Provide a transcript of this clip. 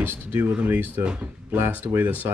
Used to do with them, they used to blast away the side.